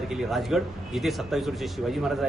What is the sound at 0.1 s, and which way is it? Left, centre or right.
A man's voice, centre.